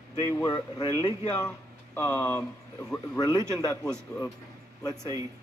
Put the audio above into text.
They were religion that was, let's say,